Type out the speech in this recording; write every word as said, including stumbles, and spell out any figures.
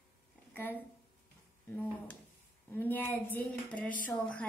Как, ну, у меня день прошел.